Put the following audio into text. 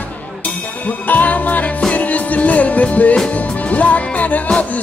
Well, I might have cheated just a little bit, baby, like many others.